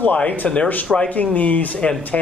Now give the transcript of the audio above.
Lights, and they're striking these antennas.